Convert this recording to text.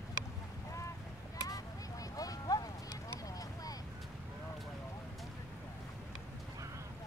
Wait, wait, wait. They are wet already.